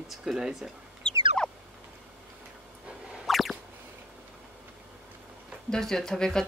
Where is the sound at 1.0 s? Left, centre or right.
Centre.